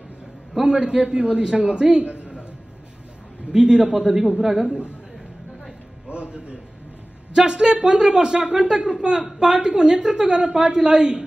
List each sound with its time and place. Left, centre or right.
0.7 s a woman's voice: right
3.5 s a man's voice: centre
6.0 s a man's voice: right